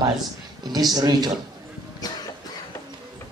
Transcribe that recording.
In this region.